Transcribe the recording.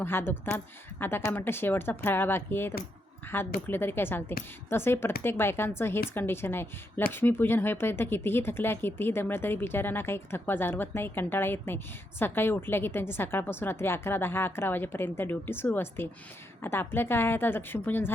हात दुखतात. आता काय म्हणतं, शेवटचा फराळ बाकी आहे, तर हात दुखले तरी काय चालते. तसंही प्रत्येक बायकांचं हेच कंडिशन आहे. लक्ष्मीपूजन होईपर्यंत कितीही थकल्या, कितीही दमल्या तरी बिचाऱ्यांना काही थकवा जाणवत नाही, कंटाळा येत नाही. सकाळी उठल्या की त्यांची सकाळपासून रात्री 11, 10, 11 वाजेपर्यंत ड्युटी सुरू असते. आता आपलं काय आहे, आता लक्ष्मीपूजन झालं.